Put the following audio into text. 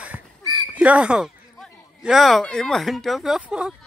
Yo, yo, him man tough as fuck.